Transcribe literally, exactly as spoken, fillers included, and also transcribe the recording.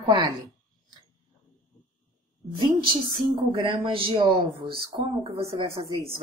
Chacoalhe. vinte e cinco gramas de ovos. Como que você vai fazer isso?